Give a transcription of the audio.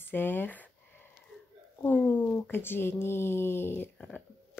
بزاف، وكتجي يعني.